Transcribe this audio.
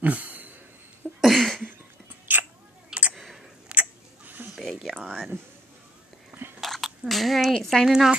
Big yawn. All right, signing off.